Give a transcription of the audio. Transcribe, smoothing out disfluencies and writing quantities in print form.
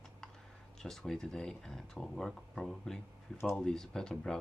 Just wait a day and it will work probably. Vivaldi is a better browser.